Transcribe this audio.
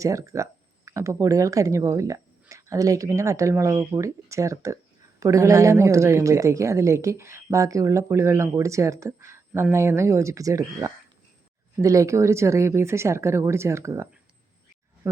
ചേർക്കുക. അപ്പോൾ പൊടികൾ കരിഞ്ഞു പോവില്ല. അതിലേക്ക് പിന്നെ വറ്റൽമുളക് കൂടി ചേർത്ത് പൊടികളെല്ലാം മൂത്ത് കഴിയുമ്പോഴത്തേക്ക് അതിലേക്ക് ബാക്കിയുള്ള പുളിവെള്ളം കൂടി ചേർത്ത് നന്നായി ഒന്ന് യോജിപ്പിച്ചെടുക്കുക. ഇതിലേക്ക് ഒരു ചെറിയ പീസ് ശർക്കര കൂടി ചേർക്കുക.